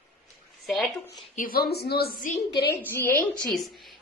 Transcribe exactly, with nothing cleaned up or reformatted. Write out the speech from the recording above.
Certo? E vamos nos ingredientes.